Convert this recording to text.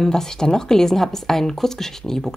Was ich dann noch gelesen habe, ist ein Kurzgeschichten-E-Book.